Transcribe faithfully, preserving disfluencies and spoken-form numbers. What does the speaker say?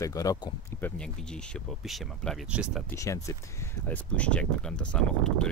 Roku i pewnie jak widzieliście po opisie ma prawie trzysta tysięcy, ale spójrzcie, jak wygląda samochód, który